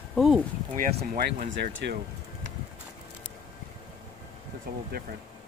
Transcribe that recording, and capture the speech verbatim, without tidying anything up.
Ooh. And we have some white ones there too. It's a little different.